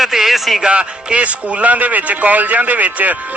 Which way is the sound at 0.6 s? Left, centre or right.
Right.